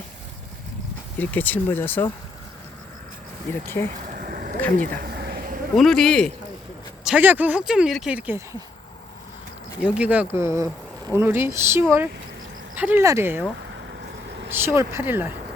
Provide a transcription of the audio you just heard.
이렇게 짊어져서 이렇게 갑니다. 오늘이 자기야 그 흙 좀 이렇게 여기가 그 오늘이 10월 8일 날이에요. 10월 8일 날.